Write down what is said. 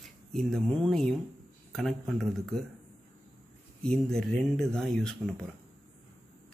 இந்த மூணையும் கனெக்ட் பண்ணுறதுக்கு இந்த ரெண்டு தான் யூஸ் பண்ண போகிறேன்.